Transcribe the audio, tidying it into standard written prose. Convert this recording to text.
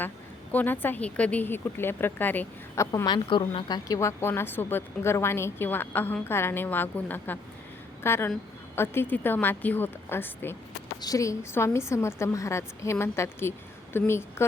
कोणाचाही कधीही कुठल्या प्रकारे अपमान करू नका किंवा कोणासोबत गर्वाने किंवा अहंकाराने वागू नका, कारण अति तिथं माती होत असते. श्री स्वामी समर्थ महाराज हे म्हणतात की तुम्ही.